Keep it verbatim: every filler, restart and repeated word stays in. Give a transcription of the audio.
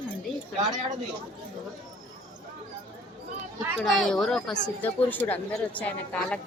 ఉంది ఇక్కడ. ఇక్కడ ఎవరో ఒక సిద్ధ పురుషుడు, అందరూ వచ్చి ఆయన కాళ్ళ.